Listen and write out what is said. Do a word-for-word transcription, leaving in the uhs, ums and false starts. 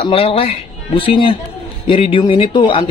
Meleleh businya. Iridium ini tuh anti.